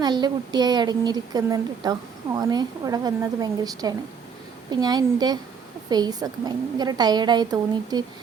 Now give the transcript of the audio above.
നല്ല കുട്ടിയായി അടങ്ങിയിരിക്കുന്നുണ്ട് കേട്ടോ. ഓന് ഇവിടെ വന്നത് ഭയങ്കര ഇഷ്ടമാണ്. അപ്പം ഞാൻ എന്റെ ഫേസൊക്കെ ഭയങ്കര ടയേർഡായി തോന്നിയിട്ട്.